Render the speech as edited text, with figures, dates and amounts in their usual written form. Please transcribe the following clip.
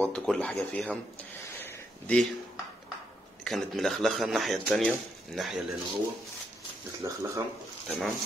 كل حاجة فيها. دي كانت ملخلخة الناحية التانية، الناحية اللي هنا هو متلخلخة، تمام.